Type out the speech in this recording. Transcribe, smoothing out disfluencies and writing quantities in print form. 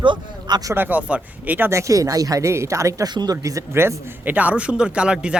800 টাকা অফার। এটা দেখেন, I high রে, এটা আরেকটা সুন্দর ড্রেস, এটা আরো সুন্দর কালার ডিজাইন।